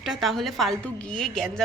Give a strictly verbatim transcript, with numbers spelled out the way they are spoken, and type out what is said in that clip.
তাহলে ফালতু গিয়ে গ্যাঞ্জাম।